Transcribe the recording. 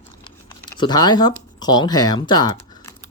สุดท้ายครับของแถมจาก